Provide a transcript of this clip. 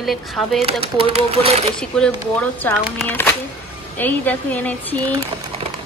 খাবে তা করবো বলে বেশি করে বড় চাউ নিয়ে এসেছি। এই দেখো এনেছি।